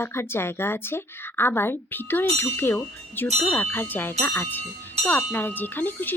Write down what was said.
রাখার জায়গা আছে, আবার ভিতরে ঢুকেও জুতো রাখার জায়গা আছে। তো আপনারা যেখানে খুশি।